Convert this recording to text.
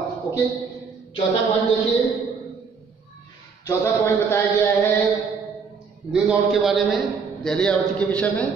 Okay, चौथा point देखिए, चौथा पॉइंट बताया गया है म्यू नॉट के बारे में, दिल्ली आवृत्ति के विषय में।